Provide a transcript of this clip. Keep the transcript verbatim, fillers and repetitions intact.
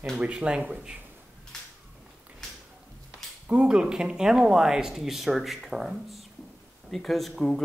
In which language. Google can analyze these search terms because Google